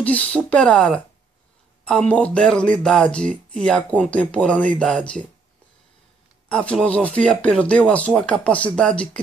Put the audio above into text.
De superar a modernidade e a contemporaneidade. A filosofia perdeu a sua capacidade.